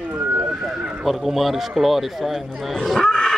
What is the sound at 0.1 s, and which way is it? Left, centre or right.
Horse, right.